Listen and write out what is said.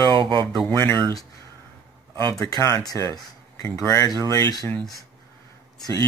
12 of the winners of the contest. Congratulations to